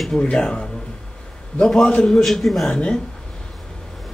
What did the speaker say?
Spurgavano. Dopo altre 2 settimane.